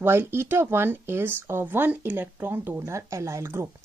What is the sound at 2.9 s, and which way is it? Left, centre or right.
Speech, right.